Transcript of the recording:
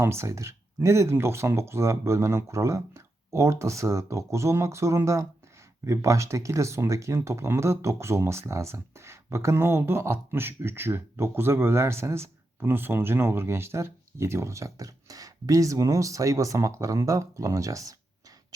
Tam sayıdır. Ne dedim 99'a bölmenin kuralı? Ortası 9 olmak zorunda ve baştaki ile sondakinin toplamı da 9 olması lazım. Bakın ne oldu? 63'ü 9'a bölerseniz bunun sonucu ne olur gençler? 7 olacaktır. Biz bunu sayı basamaklarında kullanacağız.